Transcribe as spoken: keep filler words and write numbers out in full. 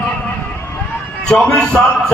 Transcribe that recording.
चौबीस सात।